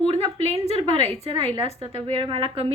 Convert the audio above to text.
पूर्ण प्लेन जर भरायचं राहिलं असतं तर वेळ मला कमी.